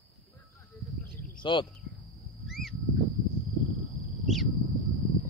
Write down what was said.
Solta.